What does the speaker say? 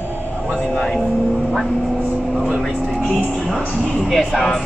What's in life? What? What live stream? Please do not leave. Yes.